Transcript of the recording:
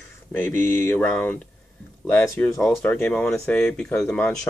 Maybe around last year's All-Star game, I want to say, because Iman